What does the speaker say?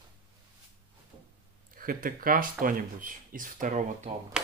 ХТК что-нибудь из второго тома.